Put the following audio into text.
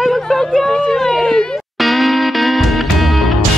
I look so good.